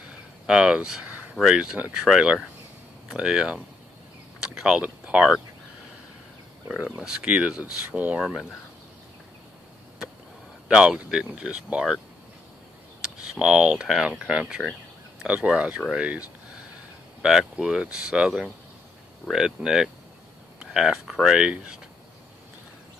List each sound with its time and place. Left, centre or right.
0.5 s speech: centre
6.8 s speech: centre
8.2 s speech: centre
10.7 s speech: centre
13.0 s speech: centre